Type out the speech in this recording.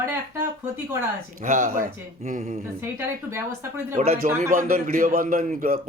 একটা ক্ষতি করা আছে, ক্ষতি করেছে, তো সেইটার একটু ব্যবস্থা করে দিলে ওটা জমি বন্ধন, গৃহবন্ধন।